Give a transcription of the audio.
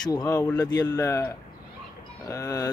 شوها ولا ديال.